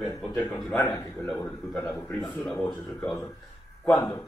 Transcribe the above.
Per poter continuare anche quel lavoro di cui parlavo prima, sulla voce, sul coso, quando